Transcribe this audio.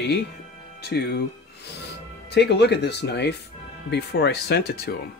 To take a look at this knife before I sent it to him.